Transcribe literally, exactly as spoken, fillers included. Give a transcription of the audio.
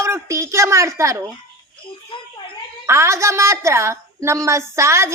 ಅವರು ಟೀಕೆ ಮಾಡ್ತಾರೋ ಆಗ ಮಾತ್ರ ನಮ್ಮ ಸಾಧನೆ.